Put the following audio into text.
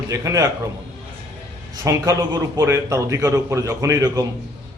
যেখানে আক্রমণ, সংখ্যালঘুর উপরে, তার অধিকারের উপরে যখনই এরকম।